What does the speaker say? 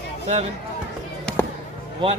7. 1.